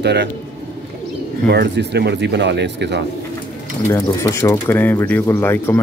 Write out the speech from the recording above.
है, बर्ड्स जिस तरह मर्जी बना लें इसके साथ। ले दोस्तों, शौक करें, वीडियो को लाइक कमेंट।